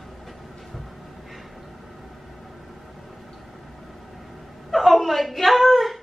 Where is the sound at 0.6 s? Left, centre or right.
Centre.